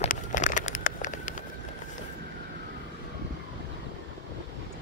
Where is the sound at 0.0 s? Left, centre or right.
Left.